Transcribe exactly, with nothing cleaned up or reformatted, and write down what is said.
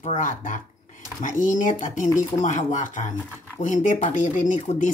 Product. Mainit at hindi ko mahawakan. Kung hindi, paririnig ko din.